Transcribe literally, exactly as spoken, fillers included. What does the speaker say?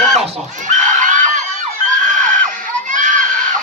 Pesos.